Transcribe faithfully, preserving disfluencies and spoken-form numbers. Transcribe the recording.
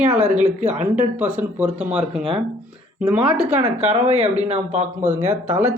உரிமையாளர்களுக்கு hundred percent பொருத்தமாக இருக்குங்க. இந்த மாட்டுக்கான கறவை அப்படின்னு நாம் பார்க்கும்போதுங்க, தலை.